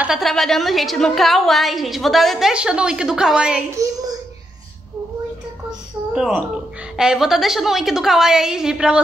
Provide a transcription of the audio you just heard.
Ela tá trabalhando, gente, no Kwai, gente. Vou deixando o link do Kwai aí. Ui, tá coçando. Pronto. É, vou tá deixando o link do Kwai aí, gente, pra